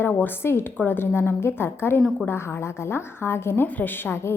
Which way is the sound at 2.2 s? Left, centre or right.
Left.